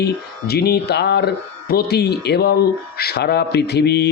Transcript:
যিনি তার প্রতি এবং সারা পৃথিবীর।